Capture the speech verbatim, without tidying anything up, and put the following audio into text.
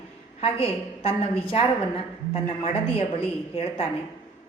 ಹಾಗೆ ತನ್ನ ವಿಚಾರವನ್ನು ತನ್ನ ಮಡದಿಯ ಬಳಿ ಹೇಳ್ತಾನೆ.